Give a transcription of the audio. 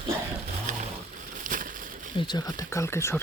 এই জায়গাতে কালকে।